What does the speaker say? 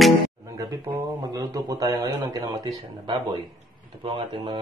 Magandang gabi po, magluluto po tayo ngayon ng kinamatis na baboy. Ito po ang ating mga